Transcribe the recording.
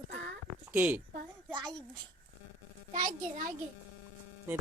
কে?